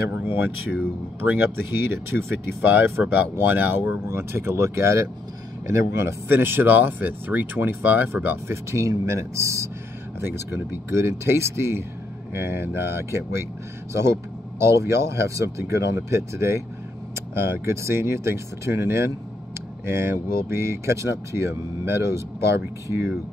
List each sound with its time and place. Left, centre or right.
0.1 s speech: right
8.7 s speech: right
14.6 s speech: right